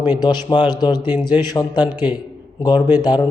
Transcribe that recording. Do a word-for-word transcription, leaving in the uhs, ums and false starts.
দশ মাস দশ দিন যেই সন্তানকে গর্ভে ধারণ।